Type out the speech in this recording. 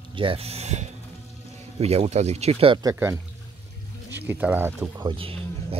Jeff ugye utazik csütörtökön, és kitaláltuk, hogy